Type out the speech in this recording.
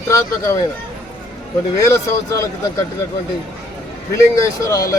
చారిత్రాత్మకమైన కొన్ని వేల సంవత్సరాల క్రితం కట్టినటువంటి త్రిలింగేశ్వర ఆలయం.